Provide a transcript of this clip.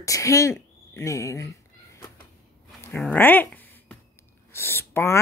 Entertaining. Alright. Spawn.